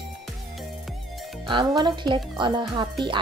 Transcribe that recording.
I'm gonna click on a happy